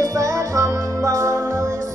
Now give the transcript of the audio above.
Sẽ thăm ba nơi.